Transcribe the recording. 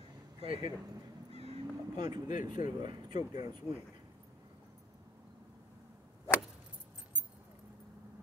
Try to hit a punch with it instead of a choke down swing.